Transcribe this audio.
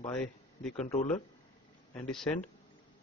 By the controller and is sent.